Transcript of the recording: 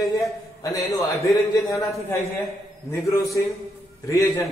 છે અને એનું અભિરંજન એનાથી થાય છે, નિગ્રોસિન રિએજન્ટ.